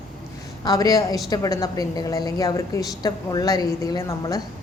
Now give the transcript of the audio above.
അവർ ഇഷ്ടപ്പെടുന്ന പ്രിന്റുകൾ അല്ലെങ്കിൽ അവർക്ക് ഇഷ്ടമുള്ള രീതിയിൽ നമ്മൾ.